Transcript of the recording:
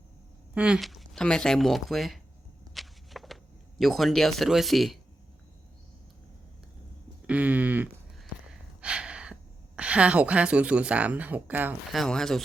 ทำไมใส่หมวกเว้ย อยู่คนเดียวซะด้วยสิ 565003695650